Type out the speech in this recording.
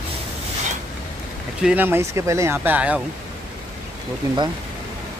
Actually ना मैं इसके पहले यहाँ पे आया हूँ 2-3 बार।